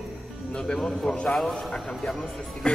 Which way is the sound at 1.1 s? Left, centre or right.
Left.